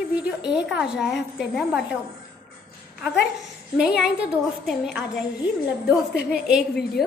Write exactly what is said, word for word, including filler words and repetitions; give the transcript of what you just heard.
Video एक आ जाए हफ्ते में, बट अगर नहीं आई तो दो हफ्ते में आ जाएगी, मतलब दो हफ्ते में एक वीडियो।